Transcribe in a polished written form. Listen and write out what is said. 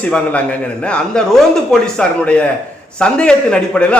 செய்வாங்களா அங்கங்க. அந்த ரோந்து போலீசாரனுடைய சந்தேகத்தின் அடிப்படையில்.